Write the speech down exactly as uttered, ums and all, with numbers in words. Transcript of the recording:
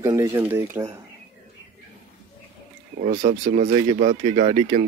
Condition देख रहे हैं। और सबसे मज़े की बात कि गाड़ी के अंदर।